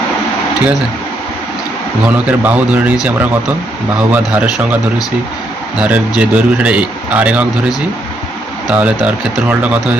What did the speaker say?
ঠিক আছে? ঘনকের বাহু ধরে নিয়েছি আমরা কত? বাহু বা ধারের সংখ্যা ধরেছি, ধারের যে দৈর্ঘ্য সেটা আর একক ধরেছি। তাহলে তার ক্ষেত্রফলটা কত হয়ে?